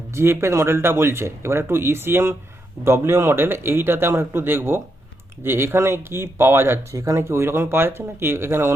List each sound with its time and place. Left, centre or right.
0.1 s speech: right
6.9 s speech: right
7.2 s speech: right